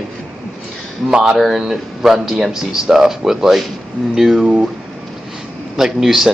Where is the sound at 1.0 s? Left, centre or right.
Centre.